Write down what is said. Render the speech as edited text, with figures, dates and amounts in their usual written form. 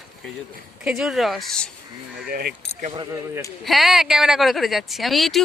খেজুর রস। হ্যাঁ, ক্যামেরা করে করে যাচ্ছি আমি। ইউটিউব।